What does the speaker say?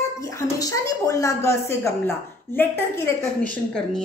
हमेशा नहीं बोलना ग से गमला, लेटर की रिकॉग्निशन करनी है।